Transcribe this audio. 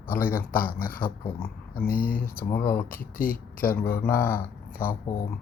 อะไรต่างๆนะครับผม อันนี้สมมติเราคลิกที่แกรนด์เวโรนาทาวน์โฮม